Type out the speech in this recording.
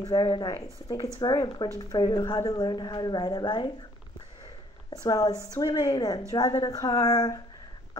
Very nice. I think it's very important for you how to learn how to ride a bike, as well as swimming and driving a car.